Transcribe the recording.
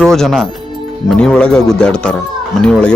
ಜನ ಮನಿಯೊಳಗೆ ಗುದ್ದಾಡ್ತಾರ, ಮನಿಯೊಳಗೆ.